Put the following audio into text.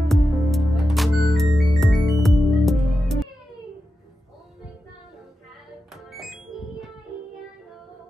What's next? It's a pig! Old MacDonald had a farm, E-I-E-I-O.